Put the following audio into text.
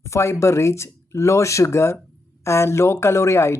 Fiber rich, low sugar and low calorie.